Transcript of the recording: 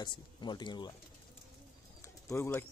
রাখছি মল্টিংয়েরগুলা। তো ওইগুলা।